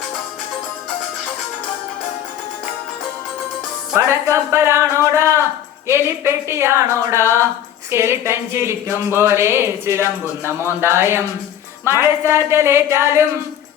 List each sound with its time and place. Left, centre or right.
3.9 s speech: right